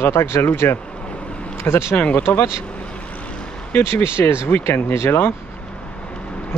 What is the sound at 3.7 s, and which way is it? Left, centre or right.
Speech, left.